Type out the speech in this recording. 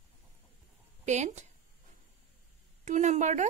Pent, 2 number do